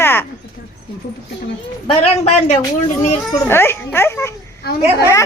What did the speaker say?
ಬರಂಗ್ ಬಂದೆ, ಉಂಡು ನೀರ್ ಕುಡ್ದು.